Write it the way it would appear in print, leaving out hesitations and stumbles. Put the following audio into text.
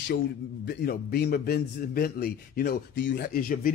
Show, you know, Beamer, Benz, and Bentley? You know, is your video